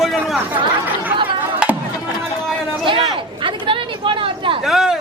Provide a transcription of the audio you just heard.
அதுக்கு தானே நீ போன வச்ச.